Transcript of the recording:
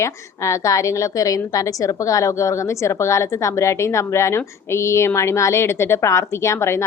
കാര്യങ്ങളൊക്കെ അറിയുന്നു. തന്റെ ചെറുപ്പകാലമൊക്കെ ഓർക്കുന്നു. ചെറുപ്പകാലത്ത് തമ്പുരാട്ടിയും തമ്പുരാനും ഈ മണിമാല എടുത്തിട്ട് പ്രാർത്ഥിക്കാൻ പറയുന്നു.